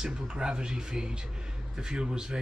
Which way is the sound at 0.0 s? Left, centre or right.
Centre.